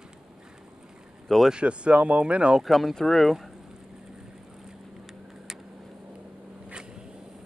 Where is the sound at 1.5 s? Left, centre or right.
Right.